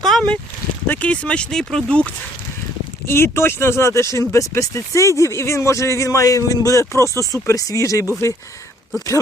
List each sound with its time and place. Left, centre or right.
0.0 s a sound: centre
0.9 s speech: centre
3.1 s speech: left